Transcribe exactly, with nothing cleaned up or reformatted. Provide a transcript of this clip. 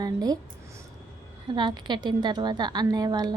అండి. రాఖీ కట్టిన తర్వాత అన్నయ్య వాళ్ళ.